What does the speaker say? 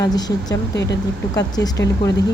চাল, তো এটা দিয়ে একটু কাচ্চি স্টাইলে করে দেখি।